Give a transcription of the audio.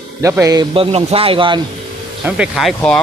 เดี๋ยวไปเบิ้งน้องชายก่อน ให้มันไปขายของ